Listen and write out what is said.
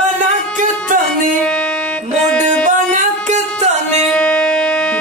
बना के तनी, मूड बना के तनी।